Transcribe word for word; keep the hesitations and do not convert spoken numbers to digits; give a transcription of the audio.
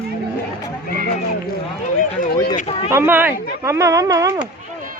মাম্মা আয়, মাম্মা মাম্মা মাম্মা।